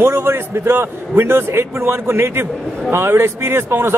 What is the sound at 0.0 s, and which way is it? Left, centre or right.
A man's voice, right.